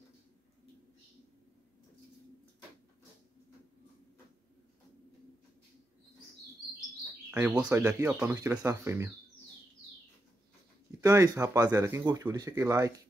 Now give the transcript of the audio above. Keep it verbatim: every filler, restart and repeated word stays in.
Aí eu vou sair daqui, ó, pra não estressar a fêmea. Então é isso, rapaziada. Quem gostou, deixa aquele like.